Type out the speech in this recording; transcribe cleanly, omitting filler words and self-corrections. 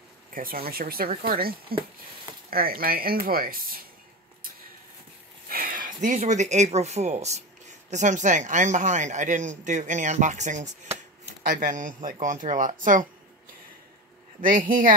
Okay, so I want to make sure we're still recording. All right, my invoice. These were the April Fools. That's what I'm saying. I'm behind. I didn't do any unboxings. I've been, like, going through a lot. So, he